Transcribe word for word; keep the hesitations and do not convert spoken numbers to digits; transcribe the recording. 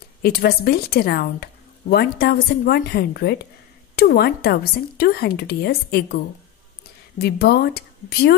It was built around one thousand one hundred to one thousand two hundred years ago. We bought beautiful.